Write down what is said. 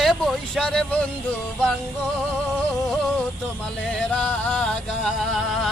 বৈশারে বন্ধু বাঙ্গ তোমালে রাগা।